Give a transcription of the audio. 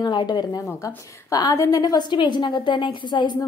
ആയിട്ട് വരുന്നത് നോക്കാം. അപ്പോൾ ആദ്യം തന്നെ ഫസ്റ്റ് പേജിനകത്ത് തന്നെ എക്സസൈസ് എന്ന്